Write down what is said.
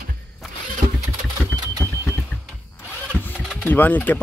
Ivania, ¿qué